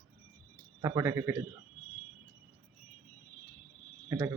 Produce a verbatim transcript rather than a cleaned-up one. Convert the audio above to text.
তারপর এটাকে কেটে দিলাম, এটাকে।